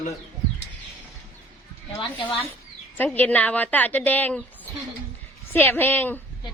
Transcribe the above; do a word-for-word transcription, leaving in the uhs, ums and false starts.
แกหวานแกหวาน สังเกตหน้าว่าตาจะแดง เสียบแห้ง.